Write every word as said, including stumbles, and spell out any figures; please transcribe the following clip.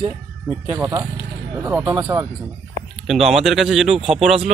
মিথ্যে কথা, এটা রটনা ছাড়া আর কিছু না। কিন্তু আমাদের কাছে যেটুকু খবর আসলো।